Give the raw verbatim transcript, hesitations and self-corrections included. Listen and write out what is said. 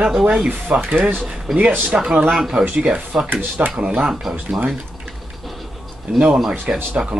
Out the way, you fuckers. When you get stuck on a lamppost, you get fucking stuck on a lamppost, mind. And no one likes getting stuck on